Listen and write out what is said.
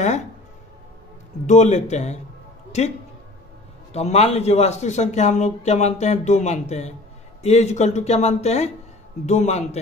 हैं, 2 लेते हैं, ठीक। तो हम मान लीजिए वास्तविक संख्या हम लोग क्या मानते हैं, 2 मानते हैं। ए is equal to क्या मानते हैं, 2 मानते हैं।